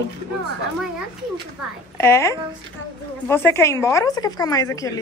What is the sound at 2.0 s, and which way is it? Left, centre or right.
A woman's voice, centre.